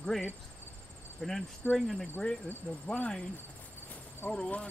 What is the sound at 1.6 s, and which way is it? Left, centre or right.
Speech, left.